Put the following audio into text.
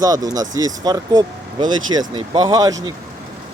Ззаду у нас є фаркоп, величезний багажник.